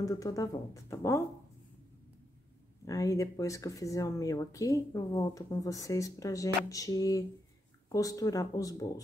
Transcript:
Toda a volta, tá bom? Aí, depois que eu fizer o meu aqui, eu volto com vocês pra gente costurar os bolsos.